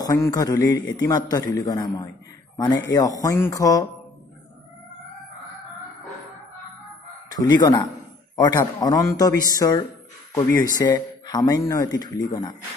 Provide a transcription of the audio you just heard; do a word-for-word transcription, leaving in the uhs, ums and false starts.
অসংখ্য ধূলিৰ এটিমাত্ৰ ধূলিকণা মই। মানে এই অসংখ্য ধূলিকণা, অৰ্থাৎ অনন্ত বিশ্বৰ কবি হৈছে সামান্য এটি ধূলিকণা।